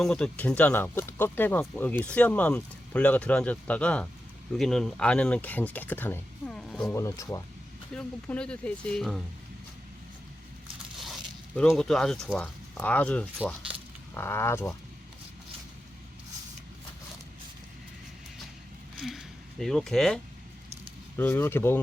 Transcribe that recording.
이런 것도 괜찮아. 껍데만 여기 수염만 벌레가 들어앉았다가 여기는 안에는 깨끗하네. 이런 거는 좋아. 이런 거 보내도 되지. 응. 이런 것도 아주 좋아. 아주 좋아. 아, 좋아. 네, 요렇게 먹은.